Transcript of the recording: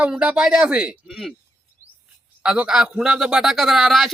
ઊંડા પાડ્યા છે. આ તો આ ખૂણા તો બટાકા.